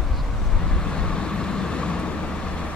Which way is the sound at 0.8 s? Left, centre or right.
Centre.